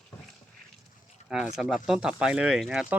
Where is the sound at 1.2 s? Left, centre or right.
Centre.